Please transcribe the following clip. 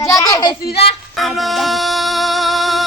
যা দেখাই তুই যা।